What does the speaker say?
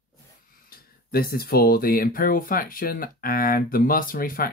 This is for the Imperial faction and the Mercenary faction.